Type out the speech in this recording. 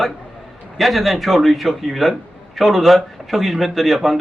Gerçekten Çorlu'yu çok iyi bilen, Çorlu'da çok hizmetleri yapan.